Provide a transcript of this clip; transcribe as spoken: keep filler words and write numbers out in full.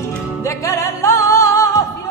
De quererla.